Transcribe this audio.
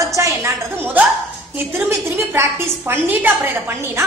குறைச்சா என்னன்றது நீ திரும்பி திரும்பி பிராக்டிஸ் பண்ணிட்டு அப்புறம் இதை பண்ணினா.